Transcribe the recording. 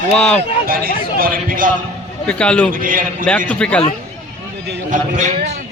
Wow, Pikalu, back to Pikalu.